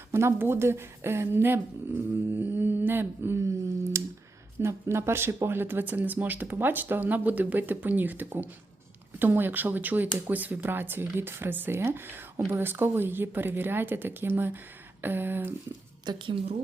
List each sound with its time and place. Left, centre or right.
0.1 s a woman's voice: right
2.3 s a sound: right
4.6 s speech: right
16.0 s a woman's voice: right